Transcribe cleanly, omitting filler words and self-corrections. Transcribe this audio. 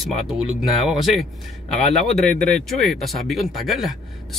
Makatulog na ako kasi akala ko dire-diretso eh. Tapos sabi ko, ang tagal ah. Tapos